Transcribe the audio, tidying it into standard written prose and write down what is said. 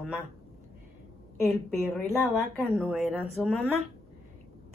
Mamá. El perro y la vaca no eran su mamá.